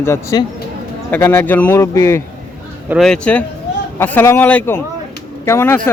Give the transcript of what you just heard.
যাচ্ছি, এখানে একজন মুরব্বী রয়েছে। আসসালামু আলাইকুম, কেমন আছেন?